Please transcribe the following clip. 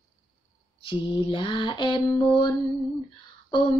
Chỉ là em muốn ôm.